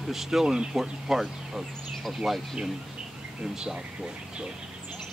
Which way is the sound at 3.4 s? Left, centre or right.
Right.